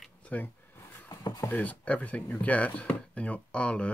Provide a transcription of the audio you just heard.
Thing is everything you get in your Arlo